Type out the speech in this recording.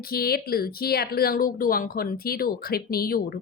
คิดหรือเครียดเรื่องลูกดวงคนที่ดูคลิปนี้อยู่หรือ